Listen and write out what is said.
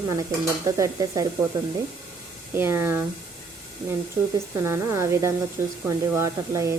మనకి ముద్ద కడితే సరిపోతుంది. నేను చూపిస్తున్నాను, ఆ విధంగా చూసుకోండి. వాటర్లో.